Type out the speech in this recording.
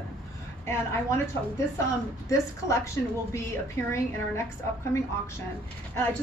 And I want to talk, this collection will be appearing in our next upcoming auction. And I just